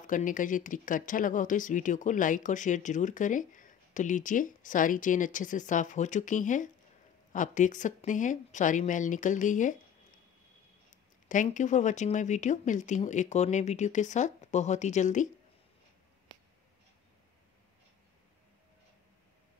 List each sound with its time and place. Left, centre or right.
0.0 s speech: left
11.2 s speech: left